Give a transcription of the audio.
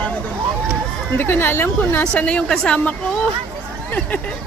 Hindi ko na alam kung nasa na yung kasama ko.